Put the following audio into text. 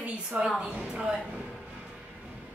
Riso è dentro.